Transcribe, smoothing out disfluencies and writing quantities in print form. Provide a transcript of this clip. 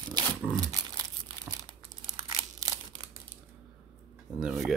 And then we